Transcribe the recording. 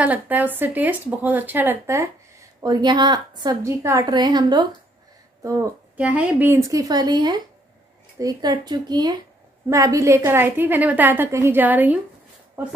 लगता है उससे टेस्ट बहुत अच्छा लगता है। और यहाँ सब्जी काट रहे हैं हम लोग। तो क्या है, ये बीन्स की फली है, तो ये कट चुकी है। मैं अभी लेकर आई थी, मैंने बताया था कहीं जा रही हूँ। और।